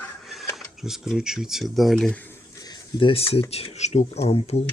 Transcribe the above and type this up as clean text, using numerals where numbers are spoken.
Розкручується далі. 10 штук ампул.